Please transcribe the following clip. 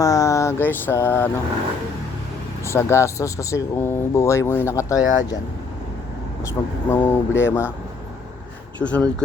Guys, sa ano, sa gastos, kasi kung buhay mo yung nakataya dyan, mas mamroblema. Susunod ko.